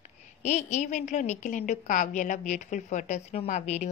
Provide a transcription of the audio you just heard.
ఈ ఈవెంట్లో Nikhil and కావ్యల beautiful ఫొటోస్ను మా వీడియో.